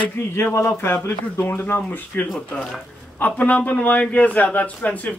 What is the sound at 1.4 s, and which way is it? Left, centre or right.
A man's voice, left.